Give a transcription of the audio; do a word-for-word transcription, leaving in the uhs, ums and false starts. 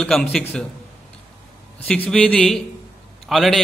Come six six బిది already.